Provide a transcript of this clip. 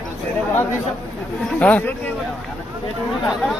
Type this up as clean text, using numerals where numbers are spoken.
ఆ?